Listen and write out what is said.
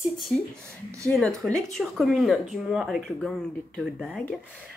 City, qui est notre lecture commune du mois avec le gang des Tote Bags.